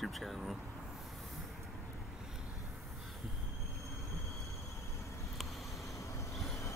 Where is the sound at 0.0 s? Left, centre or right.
Centre.